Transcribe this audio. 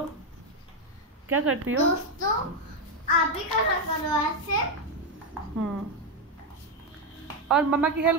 क्या करती हो? दोस्तों आप भी करा करो ऐसे। और मम्मा की हेल्प।